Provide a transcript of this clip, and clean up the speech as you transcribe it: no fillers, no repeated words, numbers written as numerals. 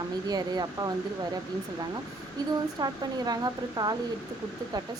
அமைதியாக இரு, அப்பா வந்துடுவார் அப்படின்னு சொல்கிறாங்க. இதுவும் ஸ்டார்ட் பண்ணிடுறாங்க. அப்புறம் தாலி எடுத்து கொடுத்து கட்ட.